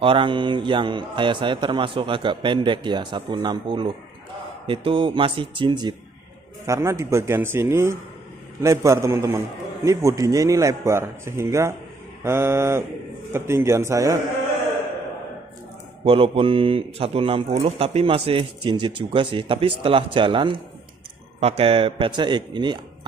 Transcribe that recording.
Orang yang kayak saya termasuk agak pendek ya, 160, itu masih jinjit karena di bagian sini lebar teman-teman. Ini bodinya ini lebar sehingga ketinggian saya walaupun 160 tapi masih jinjit juga sih. Tapi setelah jalan pakai PCX ini